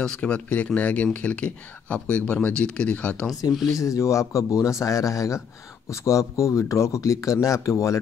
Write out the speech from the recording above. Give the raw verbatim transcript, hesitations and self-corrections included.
उसके बाद फिर एक नया गेम खेल के आपको एक बार मैं जीत के दिखाता हूँ। सिंपली से जो आपका बोनस आया रहेगा उसको आपको विड्रॉ को क्लिक करना है, आपके वॉलेट।